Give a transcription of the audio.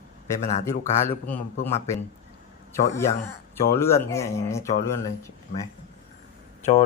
เป็นปัญหาที่ลูกค้าหรือเพิ่งมาเป็น จอเอียง จอเลื่อนเนี่ยอย่างเงี้ยจอเลื่อนเลยเห็นไหม จอ